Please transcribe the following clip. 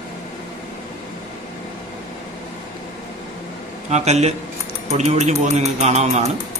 ആ കല്ല് പൊടിഞ്ഞു പൊടിഞ്ഞു പോകുന്ന നിങ്ങൾക്ക് കാണാവുന്നതാണ്.